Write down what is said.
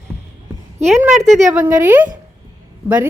ಏನು ಮಾಡ್ತಿದ್ಯಾ ಬಂಗಾರಿ? ಬರೀ.